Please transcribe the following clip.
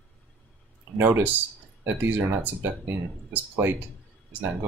Notice that these are not subducting. This plate is not